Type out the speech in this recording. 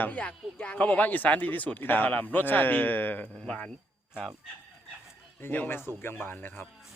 ไม่อยากปลูกยาง เขาบอกว่าอีสานดีที่สุดอินทผลัมรสชาติดี เออ หวาน ครับ นี่ยังไม่สุกยังบานเลยครับ